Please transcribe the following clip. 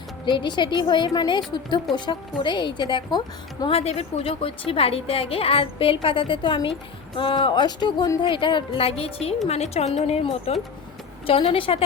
Ready সেডি হয়ে মানে শুদ্ধ পোশাক পরে এই যে দেখো মহাদেবের পুজো করছি বাড়িতে আগে। আর বেলপাতাতে তো আমি অষ্টগন্ধ এটা লাগিয়েছি, মানে চন্দনের মতন, চন্দনের সাথে।